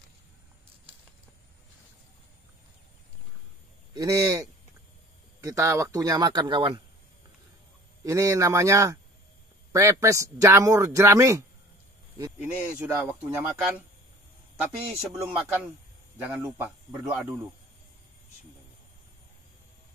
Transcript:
Ini kita waktunya makan kawan. Ini namanya pepes jamur jerami. Ini sudah waktunya makan. Tapi sebelum makan jangan lupa berdoa dulu. Bismillahirrahmanirrahim.